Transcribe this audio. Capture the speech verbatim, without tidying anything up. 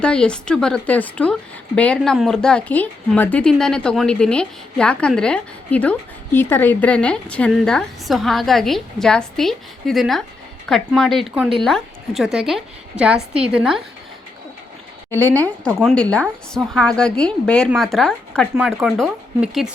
ಎಷ್ಟು ಬರುತ್ತೆ ಅಷ್ಟು ಬೇರನ್ನ ಮುರಿದಾಕಿ ಮಧ್ಯದಿಂದನೇ ತೊಗೊಂಡಿದ್ದೀನಿ. ಯಾಕಂದರೆ ಇದು ಈ ಥರ ಇದ್ರೇ ಚೆಂದ. ಸೊ ಹಾಗಾಗಿ ಜಾಸ್ತಿ ಇದನ್ನು ಕಟ್ ಮಾಡಿ ಇಟ್ಕೊಂಡಿಲ್ಲ, ಜೊತೆಗೆ ಜಾಸ್ತಿ ಇದನ್ನು ಎಲೆನೇ ತೊಗೊಂಡಿಲ್ಲ. ಸೊ ಹಾಗಾಗಿ ಬೇರು ಮಾತ್ರ ಕಟ್ ಮಾಡಿಕೊಂಡು ಮಿಕ್ಕಿದ.